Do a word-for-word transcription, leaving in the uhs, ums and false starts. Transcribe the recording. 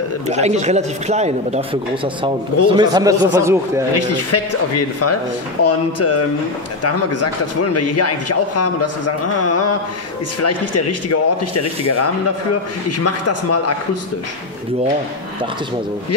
Ja, eigentlich relativ klein, aber dafür großer Sound. Großer, Zumindest haben wir es so versucht. Ja, richtig fett auf jeden Fall. Und ähm, da haben wir gesagt, das wollen wir hier eigentlich auch haben. Und da hast du gesagt, ah, ist vielleicht nicht der richtige Ort, nicht der richtige Rahmen dafür. Ich mache das mal akustisch. Ja, dachte ich mal so.